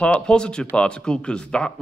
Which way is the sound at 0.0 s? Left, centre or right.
Centre.